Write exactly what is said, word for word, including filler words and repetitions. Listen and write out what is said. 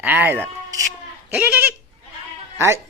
এই দেখ। এই।